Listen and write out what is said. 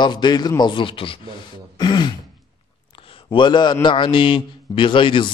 Zarf değildir, mazruftur. Ve la na'ni bi gayri.